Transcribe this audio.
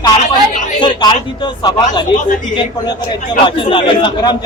Sir, काल तिथं सभा झाली, गोपीचंद पडळकर यांचं भाषण झालं, संग्राम.